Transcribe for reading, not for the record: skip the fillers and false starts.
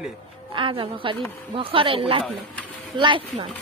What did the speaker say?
आज भर्खरै भर्खरै लाइफमा।